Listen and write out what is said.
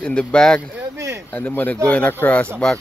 In the bag and the money going across back.